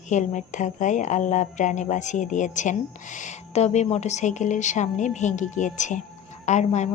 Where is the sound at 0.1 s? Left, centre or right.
Left.